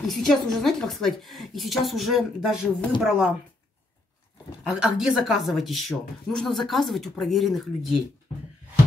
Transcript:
И сейчас уже, знаете, как сказать, и сейчас уже даже выбрала, а где заказывать еще? Нужно заказывать у проверенных людей.